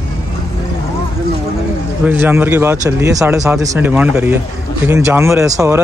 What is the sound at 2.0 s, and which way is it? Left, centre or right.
Speech, centre.